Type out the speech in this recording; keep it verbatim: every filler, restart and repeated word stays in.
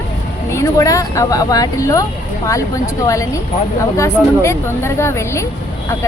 నేను కూడా ఆ- వాటిల్లో పాలు పంచుకోవాలని, అవకాశం ఉంటే తొందరగా వెళ్ళి అక్కడ.